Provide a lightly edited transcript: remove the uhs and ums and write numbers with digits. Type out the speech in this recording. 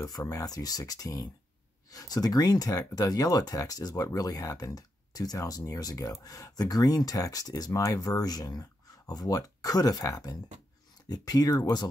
For Matthew 16. So the yellow text is what really happened 2,000 years ago. The green text is my version of what could have happened if Peter was